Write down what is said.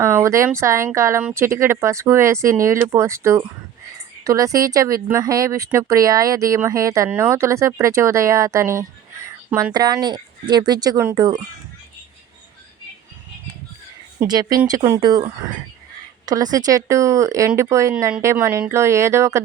ఉదయం సాయంకాలం చిటికెడు పసుపు వేసి నీళ్లు పోస్తూ తులసీచ విద్మహే విష్ణుప్రియాయ ధీమహే తన్నో తులసి ప్రచోదయాత్ అని మంత్రాన్ని జపించుకుంటూ తులసి చెట్టు ఎండిపోయిందంటే మన ఇంట్లో ఏదో ఒక.